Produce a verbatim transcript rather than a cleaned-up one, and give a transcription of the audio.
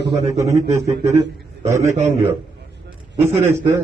Yapılan ekonomik destekleri örnek almıyor. Bu süreçte